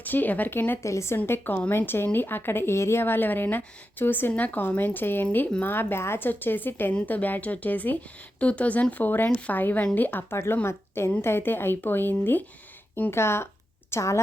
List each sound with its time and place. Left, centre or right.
0.0 s speech: left
0.8 s speech: left
1.3 s a woman's voice: left